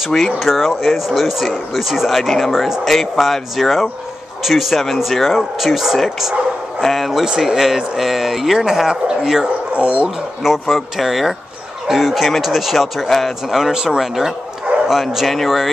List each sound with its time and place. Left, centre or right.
0.4 s speech: centre
9.8 s speech: right
10.4 s speech: centre